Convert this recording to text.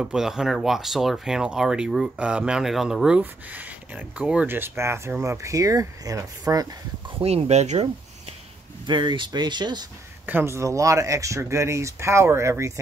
With a 100-watt solar panel already mounted on the roof, and a gorgeous bathroom up here, and a front queen bedroom. Very spacious. Comes with a lot of extra goodies, power everything.